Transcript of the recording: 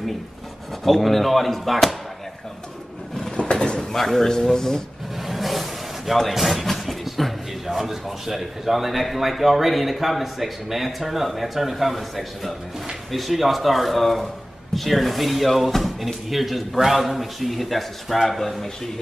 Me. Opening all these boxes I got coming. This is my Christmas. Y'all ain't ready to see this shit, is y'all? I'm just gonna shut it because y'all ain't acting like y'all ready in the comment section, man. Turn up, man. Turn the comment section up, man. Make sure y'all start sharing the videos. And if you're here just browsing, make sure you hit that subscribe button. Make sure you hit